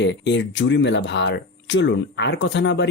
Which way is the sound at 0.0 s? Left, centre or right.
Left.